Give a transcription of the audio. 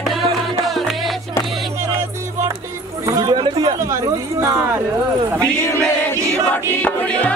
ویر میرے دی ووہٹی کڑیو۔